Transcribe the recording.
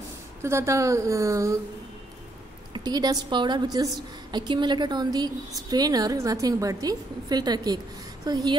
So that the tea dust powder which is accumulated on the strainer is nothing but the filter cake. So here.